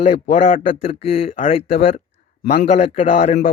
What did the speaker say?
போராட்டத்திற்கு அழைத்தவர் மங்களக்கிழார் என்பவர்.